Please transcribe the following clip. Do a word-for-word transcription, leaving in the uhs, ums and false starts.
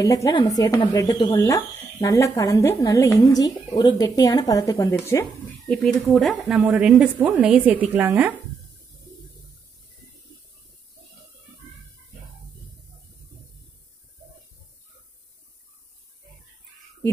வெல்லத்தில் நம்ம சேர்த்துன பிரெட்டு துகள்லாம் நல்லா கலந்து நல்லா இஞ்சி ஒரு கெட்டியான பதத்துக்கு வந்துருச்சு. இப்போ இது கூட நம்ம ஒரு ரெண்டு ஸ்பூன் நெய் சேர்த்திக்கலாங்க.